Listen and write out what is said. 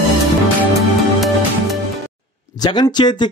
జగన్ చేతి.